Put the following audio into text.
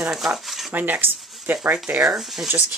And I've got my next bit right there, and just